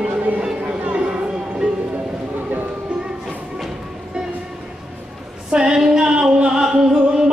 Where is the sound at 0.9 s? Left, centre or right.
Right.